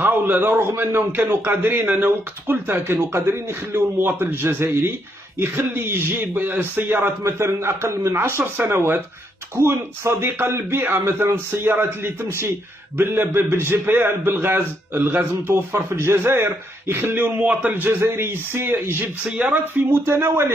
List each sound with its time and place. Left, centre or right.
0.0 s a man's voice: right
2.7 s a man's voice: right
7.2 s a man's voice: right
17.8 s a man's voice: right
19.2 s a man's voice: right
19.6 s a man's voice: right